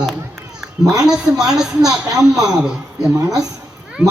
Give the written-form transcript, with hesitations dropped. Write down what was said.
માણસ માણસના કામમાં આવે, કે માણસ.